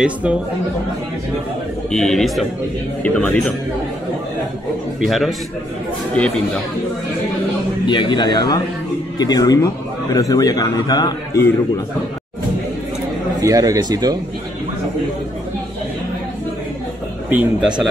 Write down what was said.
Esto y listo. Y tomatito. Fijaros qué pinta. Y aquí la de Alba, que tiene lo mismo, pero cebolla caramelizada y rúcula. Fijaros el quesito. Pinta.